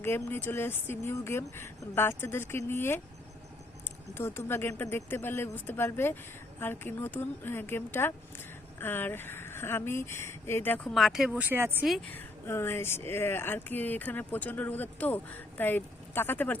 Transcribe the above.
Game নিয়ে চলে এসেছি, নিউ গেম বাচ্চাদেরকে নিয়ে। তো তোমরা গেমটা দেখতে পারলে বুঝতে পারবে আর কি নতুন গেমটা। আর আমি এই দেখো মাঠে বসে আছি, আর কি এখানে প্রচন্ড রোদ তো, তাই তাকাতে পারছি।